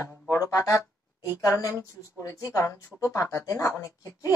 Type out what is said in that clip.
বড় পাতা এই কারণে আমি চুজ করেছি, কারণ ছোট পাতাতে না অনেক ক্ষেত্রেই।